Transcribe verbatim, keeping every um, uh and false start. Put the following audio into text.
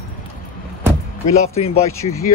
We love to invite you here.